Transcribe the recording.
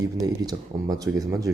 2분의 1이죠. 엄마 쪽에서만 줄.